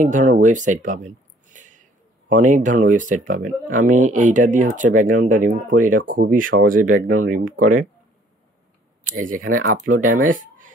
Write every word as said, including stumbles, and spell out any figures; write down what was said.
ধরনের ওয়েবসাইট পাবেন, অনেক ধরনের ওয়েবসাইট পাবেন। আমি এইটা দিয়ে হচ্ছে ব্যাকগ্রাউন্ডটা রিমুভ করি। এটা খুবই সহজে ব্যাকগ্রাউন্ড রিমুভ করে। এই যেখানে আপলোড ইমেজ।